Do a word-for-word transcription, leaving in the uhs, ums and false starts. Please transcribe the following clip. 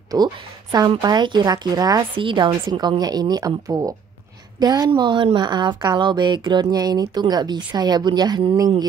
Sampai kira-kira si daun singkongnya ini empuk. Dan mohon maaf kalau backgroundnya ini tuh nggak bisa ya bun ya, hening.